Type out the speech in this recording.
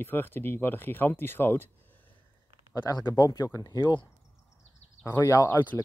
Die vruchten die worden gigantisch groot. Wat eigenlijk een boompje ook een heel royaal uiterlijk.